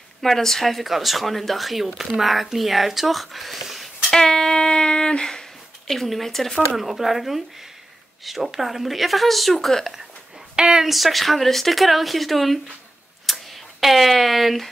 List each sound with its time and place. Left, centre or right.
0.2 s speech: centre
5.9 s speech: centre
6.7 s speech: centre
10.5 s a woman's voice: centre
10.9 s speech: centre